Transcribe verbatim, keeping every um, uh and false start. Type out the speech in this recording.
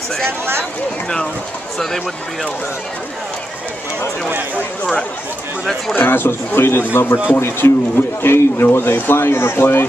Is that allowed? No, so they wouldn't be able to. It would, correct. But that's what Pass was completed to number twenty-two, Whit Kane. There was a flag in the play.